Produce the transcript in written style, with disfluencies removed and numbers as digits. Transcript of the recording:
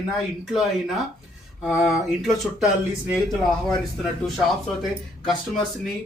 ఇంట్లో అయినా ఇంట్లో చుట్టాలని స్నేహితులు ఆహ్వానిస్తున్నట్టు, షాప్స్ అయితే కస్టమర్స్ని.